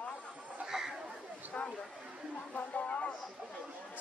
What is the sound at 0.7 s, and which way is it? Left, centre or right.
Chatter, centre.